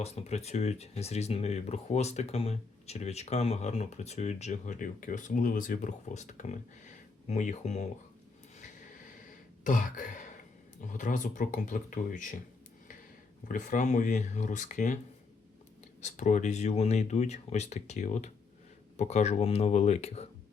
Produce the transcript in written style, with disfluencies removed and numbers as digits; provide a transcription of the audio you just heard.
Класно працюють з різними віброхвостиками, черв'ячками, гарно працюють джиголівки, особливо з віброхвостиками в моїх умовах. Так, одразу про комплектуючі. Вольфрамові грузки з прорізю вони йдуть ось такі от. Покажу вам на великих.